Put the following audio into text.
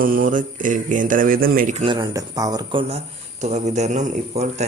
300 കേന്ദ്രവിഹിതം മേടിക്കുന്നവരുണ്ട്. അപ്പോൾ അവർക്കുള്ള തുക വിതരണം ഇപ്പോൾ.